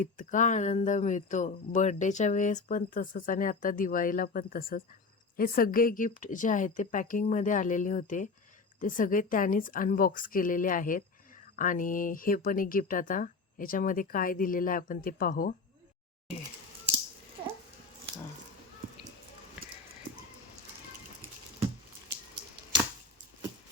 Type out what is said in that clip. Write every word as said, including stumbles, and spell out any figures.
इतका आनंद मिळतो. बर्थडेच्या वेळेस पण तसंच आणि आता दिवाळीला पण तसंच. हे सगळे गिफ्ट जे आहेत ते पॅकिंगमध्ये आलेले होते, ते सगळे त्यांनीच अनबॉक्स केलेले आहेत. आणि हे पण एक गिफ्ट, आता याच्यामध्ये काय दिलेलं आहे आपण ते पाहू.